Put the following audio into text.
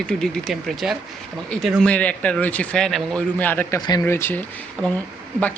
Degree temperature. এবং এটা রুমের একটা রয়েছে ফ্যান এবং ওই রুমে আরেকটা ফ্যান রয়েছে এবং বাকি।